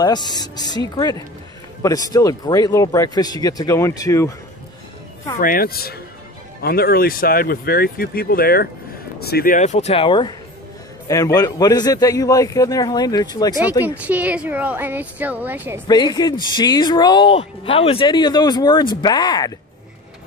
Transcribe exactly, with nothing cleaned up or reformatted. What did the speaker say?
Less secret, but it's still a great little breakfast. You get to go into France on the early side with very few people there. See the Eiffel Tower. And what what is it that you like in there, Helena? Did you like Bacon something? Cheese roll, and it's delicious. Bacon cheese roll? How is any of those words bad?